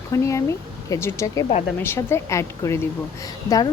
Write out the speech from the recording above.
এখনই আমি খেজুরটাকে বাদামের সাথে অ্যাড করে দিব। দারুণ।